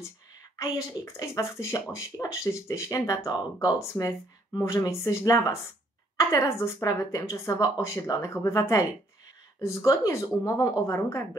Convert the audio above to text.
A jeżeli ktoś z Was chce się oświadczyć w te święta, to Goldsmith może mieć coś dla Was. A teraz do sprawy tymczasowo osiedlonych obywateli. Zgodnie z umową o warunkach